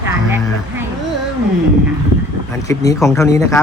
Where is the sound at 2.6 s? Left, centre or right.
Centre.